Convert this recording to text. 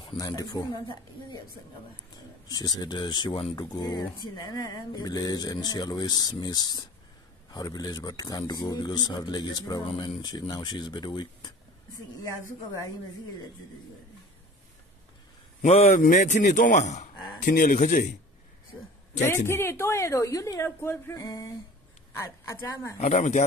94. She said she wanted to go village and she always miss her village but can't go because her leg is problem and now she is very weak. ङो मे थिनी तोमा थिनी खजै। मे थिनी तोएरो युले। आटामा। आटामा।